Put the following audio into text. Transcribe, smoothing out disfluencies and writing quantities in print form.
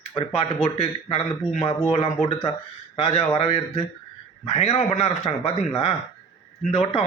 ஒரு பாட்டு போட்டு நடந்து பூவெல்லாம் போட்டு ராஜா வரவேற்று பயங்கரமாக பண்ண ஆரம்பிச்சிட்டாங்க. பார்த்தீங்களா? இந்த வட்டம்.